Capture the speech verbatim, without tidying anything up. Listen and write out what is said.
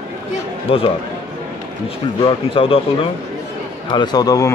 Bozor. Necha pul, biror kim savdo qildimi? Hali savdo bo'lmadi.